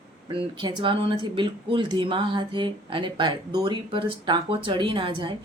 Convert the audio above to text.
પણ ખેંચવાનું નથી, બિલકુલ ધીમા હાથે, અને દોરી પર ટાંકો ચડી ના જાય.